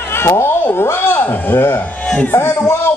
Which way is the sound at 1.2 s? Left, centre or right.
Left.